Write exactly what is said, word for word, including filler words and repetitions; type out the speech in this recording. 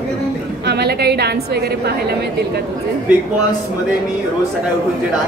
आम्हाला काही डान्स वगैरे पाहायला मिळतील का तुझे? बिग बॉस मध्ये मी रोज सकाळी उठून जे डान्स.